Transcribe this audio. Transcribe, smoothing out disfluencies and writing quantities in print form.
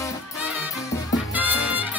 (no speech)